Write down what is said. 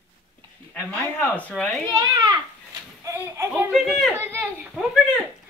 At my house, right? Yeah. And open it! Open it!